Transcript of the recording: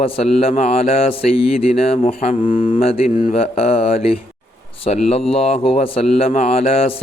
وسلم على سيدنا محمد وآله. صلى الله وسلم على.